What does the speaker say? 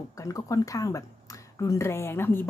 กันก็ค่อนข้างแบบรุนแรงนะมี